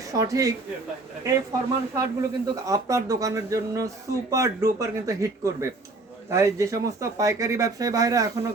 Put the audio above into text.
সঠিক এই ফরমাল শার্টগুলো কিন্তু আপনার দোকানের জন্য সুপার ডুপার কিন্তু হিট করবে। তাই যে সমস্ত পাইকারি ব্যবসায়ী ভাইরা এখনো